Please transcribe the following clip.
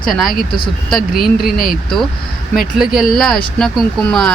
ಚೆನ್ನಾಗಿತ್ತು, ಸುತ್ತ ಗ್ರೀನ್ರಿನೇ ಇತ್ತು. ಮೆಟ್ಲಿಗೆಲ್ಲ ಅರ್ಶಿನ ಕುಂಕುಮ.